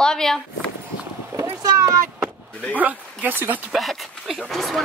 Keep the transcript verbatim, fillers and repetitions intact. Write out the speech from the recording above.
Love ya. Other side. Brooke, guess who got the back? Just one.